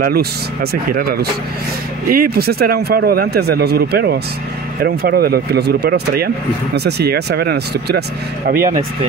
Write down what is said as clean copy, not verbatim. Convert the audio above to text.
La luz, hace girar la luz. Y pues este era un faro de antes de los gruperos. Era un faro de lo que los gruperos traían. No sé si llegaste a ver en las estructuras. Habían.